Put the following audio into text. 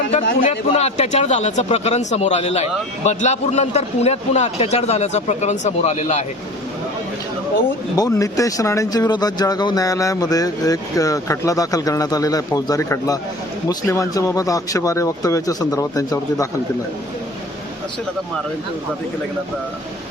नंतर पुण्यात पुन्हा अत्याचार झाल्याचं प्रकरण समोर आलेलं आहे. बदलापूर नंतर पुण्यात पुन्हा अत्याचार झाल्याचं प्रकरण समोर आलेलं आहे. भाऊ, नितेश राणेंच्या विरोधात जळगाव न्यायालयामध्ये एक खटला दाखल करण्यात आलेला आहे, फौजदारी खटला. मुस्लिमांच्या बाबत आक्षेपार्ह वक्तव्याच्या संदर्भात त्यांच्यावरती दाखल केला आहे. असेल आता महाराजांच्या विरोधात केला गेला आता.